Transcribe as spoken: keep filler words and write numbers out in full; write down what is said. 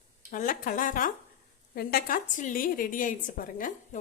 நல்லா கலராக வெண்டைக்காய் சில்லி ரெடி ஆயிடுச்சு பாருங்கள்.